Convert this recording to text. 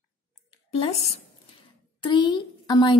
plus 3 amino.